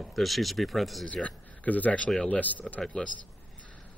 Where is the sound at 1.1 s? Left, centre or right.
Centre.